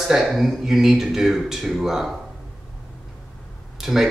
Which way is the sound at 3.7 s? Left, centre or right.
Centre.